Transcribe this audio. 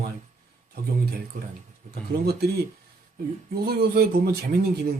적용이 될 거라는 거죠. 그러니까 그런 것들이 요소 요소에 보면 재밌는 기능.